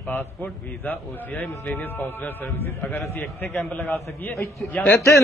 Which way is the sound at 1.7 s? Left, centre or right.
Left.